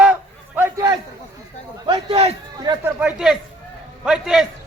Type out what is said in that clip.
35, 35, 73, 35, 35.